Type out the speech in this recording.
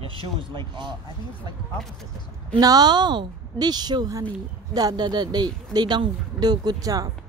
Your shoe is like, I think it's like opposite or something. No, this shoe, honey. They don't do good job.